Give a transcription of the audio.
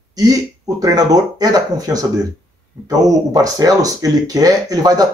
E o treinador é da confiança dele. Então o Barcelos, ele quer, ele vai dar.